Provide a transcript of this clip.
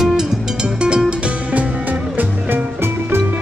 (no speech)